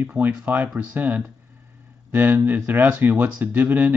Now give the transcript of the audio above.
3.5%, then if they're asking you what's the dividend